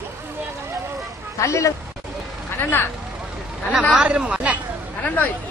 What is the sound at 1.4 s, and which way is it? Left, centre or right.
Speech, left.